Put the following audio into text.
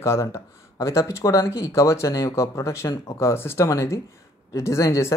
కాదంట. అవి తప్పించుకోవడానికి ఈ కవచ్ అనే ఒక ప్రొటెక్షన్ ఒక సిస్టమ్ అనేది డిజైన్ చేశారు.